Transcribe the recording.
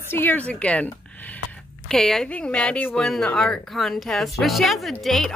See yours again. Okay, I think Maddie won the art contest, but she has a date.